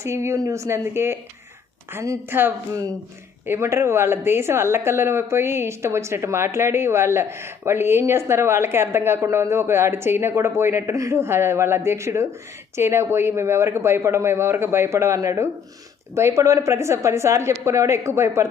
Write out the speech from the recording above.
See వ్యూని చూసినందుకే అంత ఏమంటారు, వాళ్ళ దేశం అల్లకల్లోలం అయిపోయి ఇష్టం వచ్చినట్టు మాట్లాడి వాళ్ళు ఏం చేస్తున్నారో వాళ్ళకే అర్థం కాకుండా ఉంది. ఒక ఆడు చైనా కూడా పోయినట్టున్నాడు వాళ్ళ అధ్యక్షుడు. చైనా పోయి మేము ఎవరికి భయపడం, మేము ఎవరికి భయపడం అన్నాడు. భయపడమని 10 సార్లు చెప్పుకునేవాడు ఎక్కువ భయపడతాడు.